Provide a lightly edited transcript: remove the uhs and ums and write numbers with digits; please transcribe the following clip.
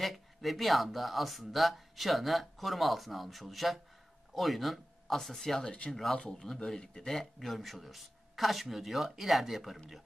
Ve bir anda aslında şahını koruma altına almış olacak. Oyunun aslında siyahlar için rahat olduğunu böylelikle de görmüş oluyoruz. Kaçmıyor diyor, ileride yaparım diyor.